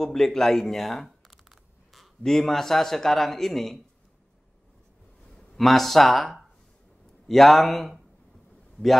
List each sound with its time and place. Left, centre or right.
0.0 s a sound: centre
2.2 s a man's voice: centre
5.6 s a man's voice: centre